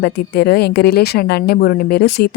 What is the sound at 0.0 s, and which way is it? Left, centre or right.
A woman's voice, left.